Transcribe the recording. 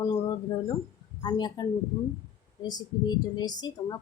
অনুরোধ রইল। আমি একটা নতুন রেসিপি নিয়ে চলে এসেছি, তোমরা।